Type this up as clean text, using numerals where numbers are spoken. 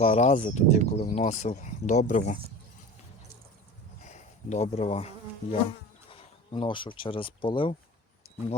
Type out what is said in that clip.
Рази, тоді, коли вносив добриво. Добрива я вношу через полив.